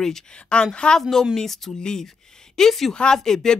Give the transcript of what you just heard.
And have no means to live. If you have a baby.